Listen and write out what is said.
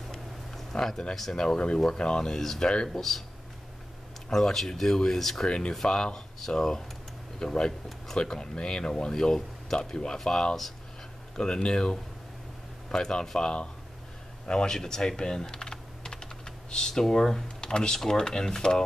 Alright, the next thing that we're going to be working on is variables. What I want you to do is create a new file. So you can right click on main or one of the old .py files, go to new Python file, and I want you to type in store underscore info.